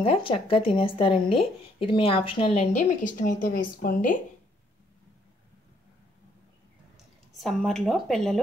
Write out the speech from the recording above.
చక్కగా తినేస్తారండి. ఇది మీ ఆప్షనల్ అండి, మీకు ఇష్టమైతే వేసుకోండి. సమ్మర్లో పిల్లలు.